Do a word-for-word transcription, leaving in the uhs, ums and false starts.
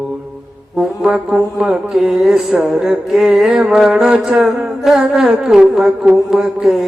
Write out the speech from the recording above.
કુમ કુમ કેસર કેવળ ચંદન, કુમ કુમ.